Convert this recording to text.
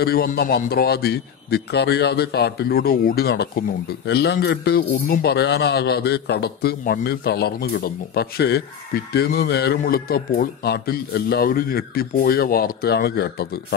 വന്ന മന്ത്രവാദി ദിക്കറിയാതെ കാട്ടിലൂടെ ഓടി നടക്കുന്നുണ്ട്. എല്ലാം കേട്ട് ഒന്നും പറയാനാകാതെ കടത്ത് മണ്ണിൽ തളർന്നു കിടന്നു. പക്ഷേ പിറ്റേന്ന് നേരം വെളുത്തപ്പോൾ നാട്ടിൽ എല്ലാവരും ഞെട്ടിപ്പോയ വാർത്തയാണ് കേട്ടത്.